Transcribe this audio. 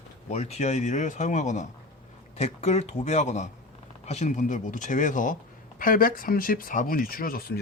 멀티 아이디를 사용하거나 댓글 도배하거나 하시는 분들 모두 제외해서 834분이 추려졌습니다.